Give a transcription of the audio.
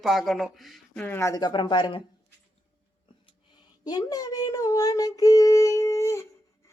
பார்க்கணும். அதுக்கப்புறம் பாருங்க, என்ன வேணும் உனக்கு?